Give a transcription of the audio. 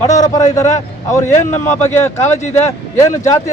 ಬಡವರ ಪರ ಇದ್ದಾರೆ. ಅವರು ಏನು ನಮ್ಮ ಬಗ್ಗೆ ಕಾಳಜಿ ಇದೆ, ಏನು ಜಾತಿ.